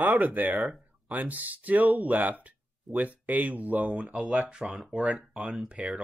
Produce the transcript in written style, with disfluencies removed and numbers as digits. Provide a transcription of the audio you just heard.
Out of there, I'm still left with a lone electron or an unpaired